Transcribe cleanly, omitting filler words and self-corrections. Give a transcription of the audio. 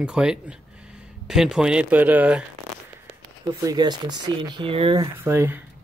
Quite pinpoint it, but hopefully you guys can see in here. If I